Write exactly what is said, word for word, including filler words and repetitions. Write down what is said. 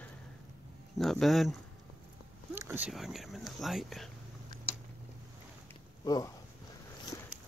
Not bad. Let's see if I can get him in the light. Oh.